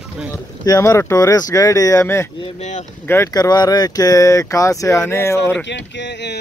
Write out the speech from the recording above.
ये हमारा tourist guide है, ये हमें गाइड करवा रहे हैं कि कहाँ से आने और।